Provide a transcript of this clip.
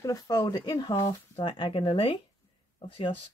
I'm going to fold it in half diagonally. Obviously